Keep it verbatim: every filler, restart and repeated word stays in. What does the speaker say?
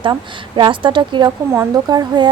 রাস্তাটা কীরকম অন্ধকার হয়ে।